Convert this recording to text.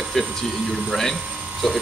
Activity in your brain. So if